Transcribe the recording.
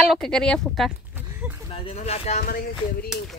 Lo que quería enfocar. Denos la cámara y se brinca.